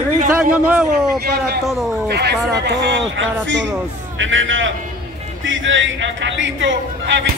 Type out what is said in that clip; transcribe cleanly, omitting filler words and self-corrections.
Feliz Año Nuevo para todos, para todos, para todos. And then DJ Carlito, Javi.